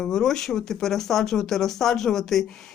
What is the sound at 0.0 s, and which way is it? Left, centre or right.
Speech, centre.